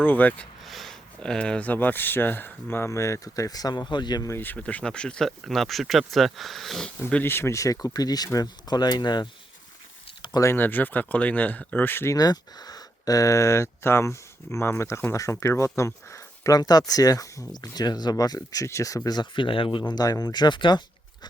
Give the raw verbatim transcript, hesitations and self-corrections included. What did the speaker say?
Parówek. E, Zobaczcie, mamy tutaj w samochodzie, myliśmy też na, przyce- na przyczepce. Byliśmy dzisiaj, kupiliśmy kolejne, kolejne drzewka, kolejne rośliny. E, Tam mamy taką naszą pierwotną plantację, gdzie zobaczycie sobie za chwilę, jak wyglądają drzewka.